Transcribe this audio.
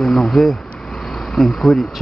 Não vê em Curitiba.